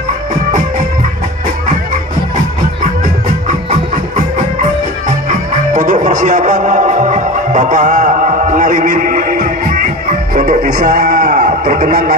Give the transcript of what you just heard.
Untuk persiapan Bapak Ngarimin untuk bisa berkenan.